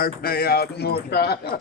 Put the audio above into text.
Out more.